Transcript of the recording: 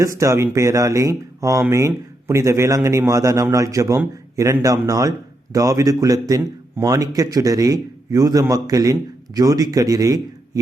கிறிஸ்தாவின் பெயராலே ஆமேன். புனித வேளாங்கண்ணி மாதா நவநாள் ஜெபம் இரண்டாம் நாள். தாவீது குலத்தின் மாணிக்கச் சுடரே, யூத மக்களின் ஜோதி கதிரே,